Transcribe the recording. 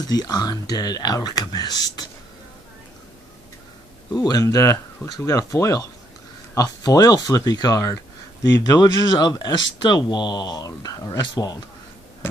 The Undead Alchemist. Ooh, and looks like we got a foil. A foil flippy card. The Villagers of Estwald. Or Estwald.